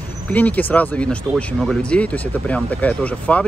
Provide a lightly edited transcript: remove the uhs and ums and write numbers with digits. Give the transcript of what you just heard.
В клинике сразу видно, что очень много людей, то есть это прям такая тоже фабрика.